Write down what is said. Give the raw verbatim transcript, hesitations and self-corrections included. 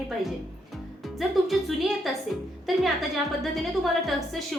पाहिजे. जर तुमची चुनी येत असेल तर मी आता ज्या पद्धतीने तुम्हाला टक्स.